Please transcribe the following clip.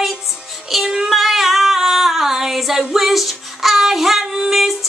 In my eyes, I wish I had missed.